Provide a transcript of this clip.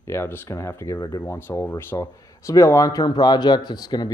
Yeah, I'm just gonna have to give it a good once over. So this will be a long-term project. It's gonna be